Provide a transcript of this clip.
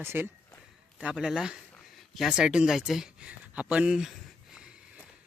असेल तर आपल्याला ह्या साईडून जायचं आहे आपण.